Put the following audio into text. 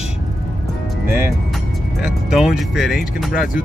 né? É tão diferente que no Brasil.